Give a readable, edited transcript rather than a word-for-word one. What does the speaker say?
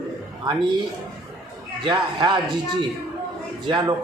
आणि ह्या आजीची ज्या लोक.